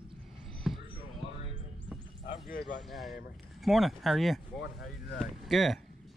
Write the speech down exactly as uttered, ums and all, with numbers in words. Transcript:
I'm good right now, Emery. Morning. How are you? Morning. How are you today? Good.